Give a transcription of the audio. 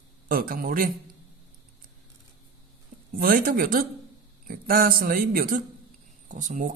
ở các mẫu riêng. Với các biểu thức, ta sẽ lấy biểu thức có số 1.